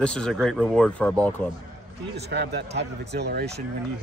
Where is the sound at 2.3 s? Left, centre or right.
Right.